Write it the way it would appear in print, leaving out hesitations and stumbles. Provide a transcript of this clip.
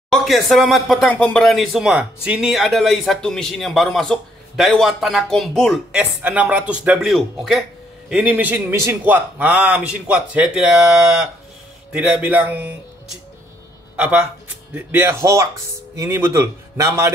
Okey, selamat petang pemberani semua. Sini ada lagi satu mesin yang baru masuk, Daiwa Tanacom Bull S600W. Okey. Ini mesin kuat. Mesin kuat. Saya tidak bilang apa, dia hoax. Ini betul. Nama